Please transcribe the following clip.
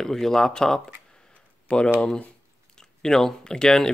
With your laptop. But you know, again, if